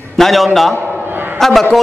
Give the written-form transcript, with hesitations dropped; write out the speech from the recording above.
ណាញោមណា។ អើបើកូ